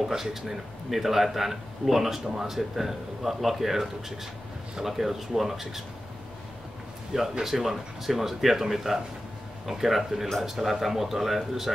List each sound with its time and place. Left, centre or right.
0.0 s speech: centre
7.1 s speech: centre